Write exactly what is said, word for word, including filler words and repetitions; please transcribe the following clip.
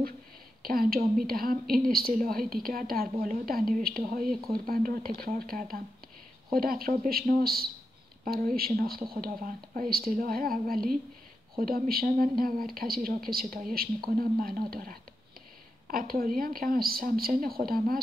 که انجام می‌دهم، این اصطلاح دیگر در بالا در نوشته های کربن را تکرار کردم: خودت را بشناس برای شناخت خداوند. و اصطلاح اولی خدا می‌شنود کسی را که ستایش می‌کنم معنا دارد. عطاریم که از همسن خودم است.